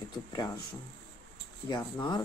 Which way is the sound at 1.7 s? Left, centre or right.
Centre.